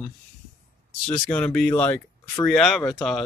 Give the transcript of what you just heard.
It's just gonna be like free advertising.